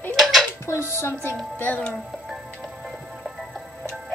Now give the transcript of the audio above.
Maybe I can play something better.